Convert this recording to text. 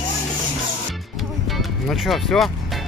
Ну что, все?